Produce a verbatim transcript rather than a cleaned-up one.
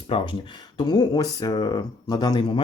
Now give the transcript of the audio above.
Справжні. Тому ось е, на даний момент.